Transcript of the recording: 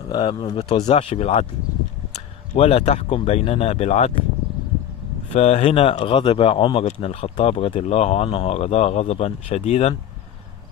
ما بتوزعش بالعدل ولا تحكم بيننا بالعدل. فهنا غضب عمر بن الخطاب رضي الله عنه وأرضاه غضبا شديدا.